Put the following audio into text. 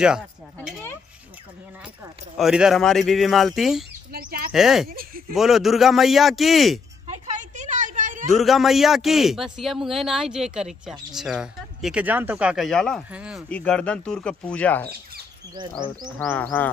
जा। और इधर हमारी बीबी मालती है, बोलो दुर्गा मैया की, दुर्गा मैया की। बसिया मुँह ना जे करे। अच्छा, ये के जान तो का कही जाला? हाँ। ये गर्दन तूर का पूजा है। और हाँ।